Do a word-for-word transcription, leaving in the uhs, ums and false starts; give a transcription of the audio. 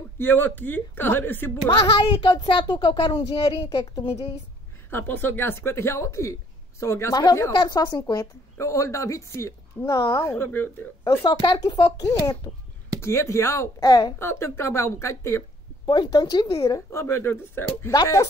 E eu aqui, carregando esse buraco. Mas aí que eu disse a tu que eu quero um dinheirinho, o que é que tu me diz? Ah, posso ganhar cinquenta reais aqui. Só ganhar cinquenta reais. Mas eu não quero só cinquenta. Eu vou lhe dar vinte e cinco. Não. Oh, meu Deus. Eu só quero que for quinhentos. quinhentos reais? É. Ah, eu tenho que trabalhar um bocado de tempo. Pois então te vira. Oh, meu Deus do céu. é, Dá teu